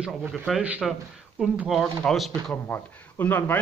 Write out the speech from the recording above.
Aber gefälschte Umfragen rausbekommen hat. Und man weiß